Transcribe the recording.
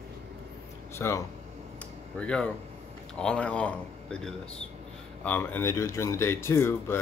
So, here we go. All night long, they do this. And they do it during the day too, but